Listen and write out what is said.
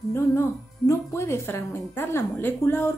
No, no, no puede fragmentar la molécula.